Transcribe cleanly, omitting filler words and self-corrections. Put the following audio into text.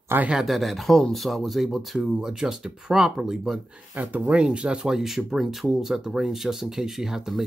I had that at home, so I was able to adjust it properly. But at the range, that's why you should bring tools at the range just in case you have to make